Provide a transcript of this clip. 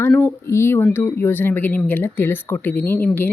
ನಾನು ಈ ಒಂದು ಯೋಜನೆ ಬಗ್ಗೆ ನಿಮಗೆಲ್ಲ ತಿಳಿಸ್ಕೊಟ್ಟಿದ್ದೀನಿ. ನಿಮ್ಗೆ.